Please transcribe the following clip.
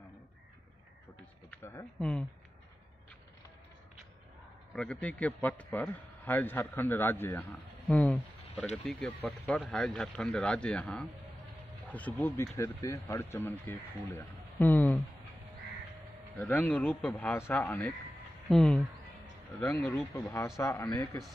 छोटी सी कविता है। प्रगति के पथ पर है झारखंड राज्य यहाँ। प्रगति के पथ पर है झारखंड राज्य यहाँ, खुशबू बिखेरते हर चमन के फूल यहाँ। रंग रूप भाषा अनेक, रंग रूप भाषा अनेक।